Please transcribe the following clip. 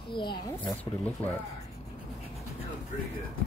Yes. That's what it looked like. Feeling pretty good.